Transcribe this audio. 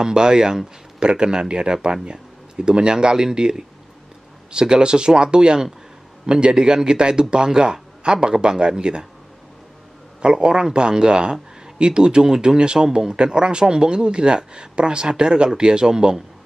Hamba yang berkenan di hadapannya. Itu menyangkalin diri. Segala sesuatu yang menjadikan kita itu bangga. Apa kebanggaan kita? Kalau orang bangga, itu ujung-ujungnya sombong. Dan orang sombong itu tidak pernah sadar kalau dia sombong.